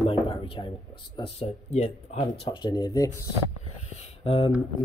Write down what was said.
Main battery cable. That's yeah, I haven't touched any of this.